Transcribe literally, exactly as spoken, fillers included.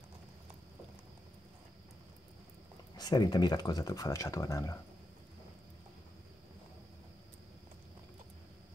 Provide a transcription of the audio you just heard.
Szerintem iratkozzatok fel a csatornámra.